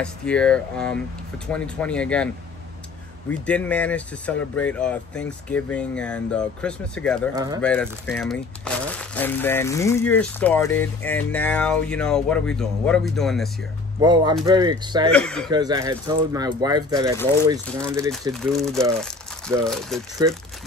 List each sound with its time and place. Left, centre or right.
0.0 s speech: centre
3.3 s speech: centre
13.9 s speech: centre
15.1 s speech: centre
15.5 s speech: centre
18.3 s speech: centre